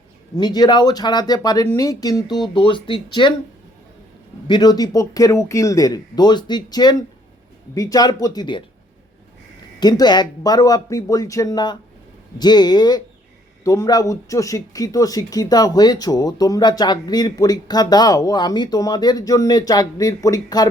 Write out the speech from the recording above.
নিজেরাও ছাড়াতে পারেননি, কিন্তু দোষ দিচ্ছেন বিরোধী পক্ষের উকিলদের, দোষ দিচ্ছেন বিচারপতিদের। কিন্তু একবারও আপনি বলছেন না যে তোমরা উচ্চ শিক্ষিত শিক্ষিতা হয়েছ, তোমরা চাকরির পরীক্ষা দাও, আমি তোমাদের জন্যে চাকরির পরীক্ষার।